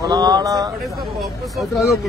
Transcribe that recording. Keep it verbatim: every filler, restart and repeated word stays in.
What is the purpose of?